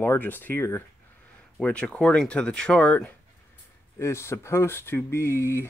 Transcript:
Largest here, which according to the chart is supposed to be